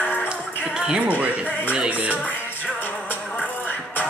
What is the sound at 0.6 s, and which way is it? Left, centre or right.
Music, centre.